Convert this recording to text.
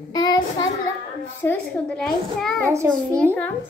We gaan op zo'n schilderijtje. Ja, zo vierkant.